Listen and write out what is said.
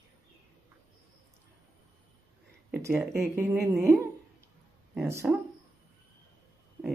এতিয়া এইখিনি নি, এয়া চাওক।